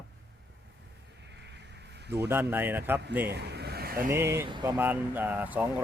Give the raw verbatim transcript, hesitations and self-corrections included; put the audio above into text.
ดูด้านในนะครับนี่ ตอนนี้ประมาณสอง